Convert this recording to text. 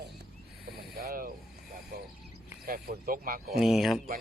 ก็เหมือนก็แบบแค่ฝนตกมาก่อน นี่ครับ วัน